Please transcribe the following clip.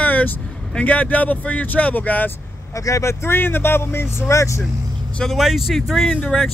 And got double for your trouble, guys. Okay, but three in the Bible means direction. So the way you see three in direction.